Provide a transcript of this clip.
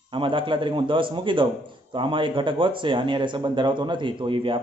આમાં દાખલા તરીકે હું 10 મૂકી દઉં તો આમાં એક ઘટક વધશે, આની હારે સંબંધ ધરાવતો નથી, તો એ વ્યાપ.